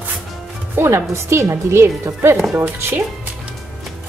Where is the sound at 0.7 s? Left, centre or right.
Right.